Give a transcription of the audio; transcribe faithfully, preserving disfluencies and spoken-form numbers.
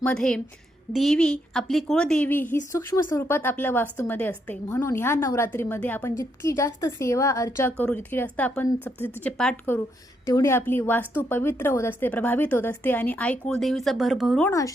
मध्ये देवी, आपली कुळदेवी ही सूक्ष्म स्वरूपात आपल्या वास्तूमध्ये असते. म्हणून ह्या नवरात्रीमध्ये आपण जितकी जास्त सेवा अर्चा करू, जितकी जास्त आपण सप्तशतीचे पाठ करू, तेवढी आपली वास्तू पवित्र होत असते, प्रभावित होत असते आणि आई कुळदेवीचा भरभरून.